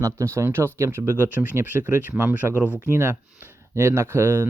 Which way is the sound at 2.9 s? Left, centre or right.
Right.